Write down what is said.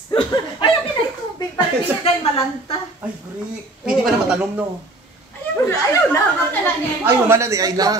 Ayaw kinay tubig para dili dahil malanta. Ay, guri. Pwede ba na matanom, no? Ayaw na. Ay, humana di ay na.